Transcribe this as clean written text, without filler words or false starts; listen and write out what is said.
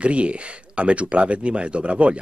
Grijeh, a među pravednima je dobra volja.